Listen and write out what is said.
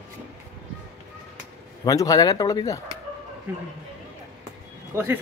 हिमांशु खा जाएगा इतना बड़ा पिज़्ज़ा? कोशिश।